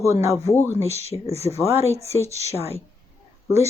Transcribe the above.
На вогнищі звариться чай.